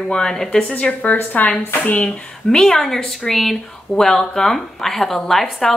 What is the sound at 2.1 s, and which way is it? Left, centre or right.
Speech, left.